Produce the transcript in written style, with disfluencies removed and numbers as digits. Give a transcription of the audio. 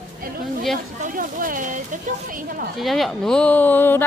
Chị cho nó.